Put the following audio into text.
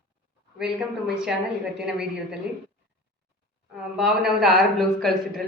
Welcome to my channel. ಇವತ್ತಿನ ವಿಡಿಯೋದಲ್ಲಿ ಭಾವನವರು 6 blouse ಕಳಿಸಿದ್ರಲ್ವ.